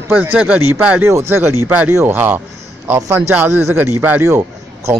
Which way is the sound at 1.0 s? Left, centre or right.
Right.